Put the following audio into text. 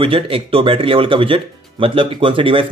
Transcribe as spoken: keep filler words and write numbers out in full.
विजेट, एक तो battery level का विजेट, मतलब कि कौन से डिवाइस।